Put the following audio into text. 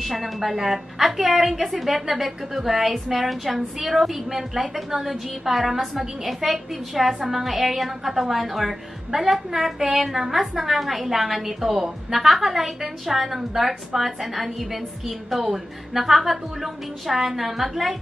Siya ng balat. At kaya rin kasi bet na bet ko to, guys, meron siyang zero pigment light technology para mas maging effective siya sa mga area ng katawan or balat natin na mas nangangailangan nito. Nakaka-lighten siya ng dark spots and uneven skin tone. Nakakatulong din siya na mag-lighten